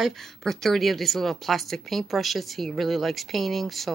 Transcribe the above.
For 30 of these little plastic paintbrushes. He really likes painting, so.